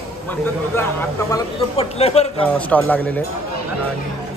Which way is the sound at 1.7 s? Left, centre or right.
Left.